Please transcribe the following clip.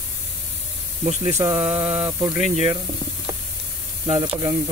Mostly sa Ford Ranger, lalo pag ang